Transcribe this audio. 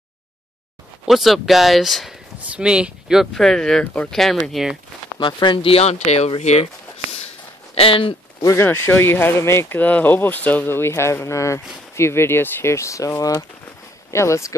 What's up, guys? It's me, York Predator, or Cameron here. My friend Deonte over here. And we're gonna show you how to make the hobo stove that we have in our few videos here. So, yeah, let's go.